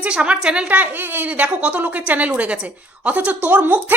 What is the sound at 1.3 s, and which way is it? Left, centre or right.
A woman's voice, right.